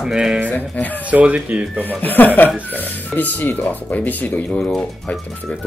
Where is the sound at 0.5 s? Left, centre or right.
Left.